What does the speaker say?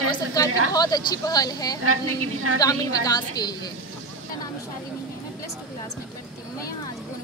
और सरकार की बहुत अच्छी पहल है ग्रामीण विकास के लिए। मेरा नाम शालिनी है, मैं +2 क्लास में पढ़ती हूँ। मैं यहाँ आज।